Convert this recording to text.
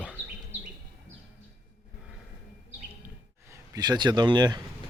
Piszecie do mnie,